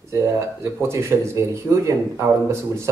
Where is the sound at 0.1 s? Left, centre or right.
Right.